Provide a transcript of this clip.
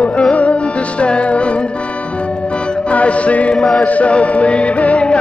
Understand. I see myself leaving.